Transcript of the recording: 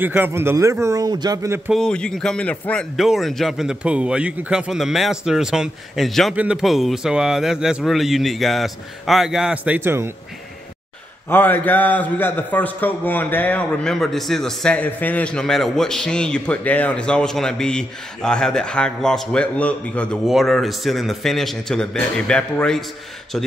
You can come from the living room, jump in the pool. You can come in the front door and jump in the pool, or you can come from the masters on and jump in the pool. So that's really unique, guys. All right, guys, stay tuned. All right, guys, we got the first coat going down. Remember, this is a satin finish. No matter what sheen you put down, it's always going to be have that high gloss wet look because the water is sealing the finish until it evaporates. So